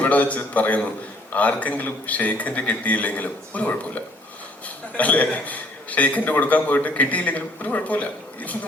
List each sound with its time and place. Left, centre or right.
0.0 s a man's voice: left